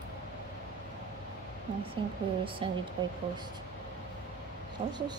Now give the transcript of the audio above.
I think we will send it by post. It's also